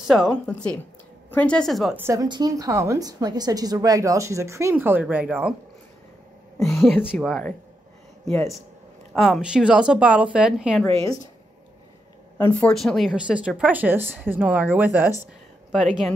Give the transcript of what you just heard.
So, let's see. Princess is about 17 pounds. Like I said, she's a ragdoll. She's a cream-colored ragdoll. Yes, you are. Yes. She was also bottle-fed, hand-raised. Unfortunately, her sister Precious is no longer with us. But again,